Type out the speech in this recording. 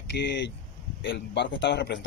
Que el barco estaba representado.